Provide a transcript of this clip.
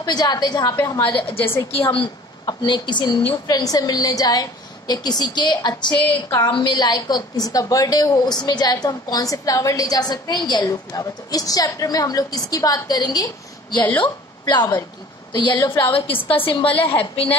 पे जाते हैं जहाँ पे हमारे, जैसे कि हम अपने किसी न्यू फ्रेंड से मिलने जाएं या किसी के अच्छे काम में, लाइक किसी का बर्थडे हो उसमें जाए, तो हम कौन से फ्लावर ले जा सकते हैं? Yellow flower. तो इस चैप्टर में हम लोग किसकी बात करेंगे? येलो फ्लावर की। तो येलो फ्लावर किसका सिंबल है? हैप्पीनेस।